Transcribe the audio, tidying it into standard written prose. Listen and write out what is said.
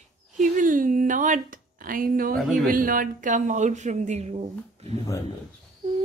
He will not. I know he will not come out from the room. Give me 5 minutes.